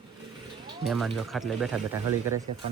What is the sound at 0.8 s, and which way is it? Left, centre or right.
Speech, centre.